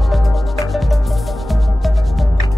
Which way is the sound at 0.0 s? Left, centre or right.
Centre.